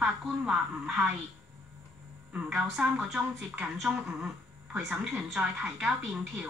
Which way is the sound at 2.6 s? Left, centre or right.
Centre.